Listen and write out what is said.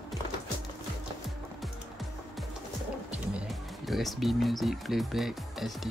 Okay, ni USB music playback, SD.